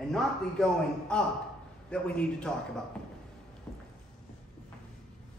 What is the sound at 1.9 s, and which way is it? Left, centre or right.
Speech, centre.